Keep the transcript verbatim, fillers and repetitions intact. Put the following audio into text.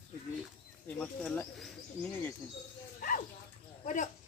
এই যে এই মাছটা নিয়ে গেছেন। ওটা।